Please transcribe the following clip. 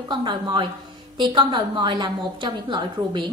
Con đồi mồi thì con đồi mồi là một trong những loại rùa biển.